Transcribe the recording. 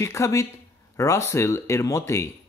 শিক্ষাবিদ রাসেল এর মতে,